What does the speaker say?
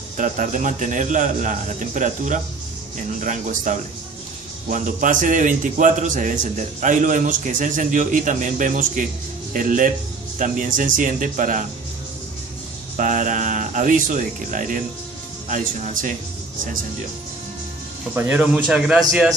Tratar de mantener la temperatura en un rango estable. Cuando pase de 24 se debe encender. Ahí lo vemos que se encendió y también vemos que el LED también se enciende para aviso de que el aire adicional se encendió. Compañeros, muchas gracias.